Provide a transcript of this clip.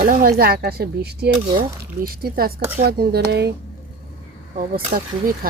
মনে হয় যে আকাশে বৃষ্টি আইব। বৃষ্টি তো আজকে কদিন ধরে অবস্থা খুবই খারাপ।